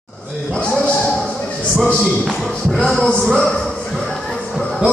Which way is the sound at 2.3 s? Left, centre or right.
Centre.